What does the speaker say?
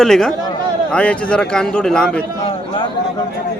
का? हा, याचे जरा कान थोडे लांब आहेत.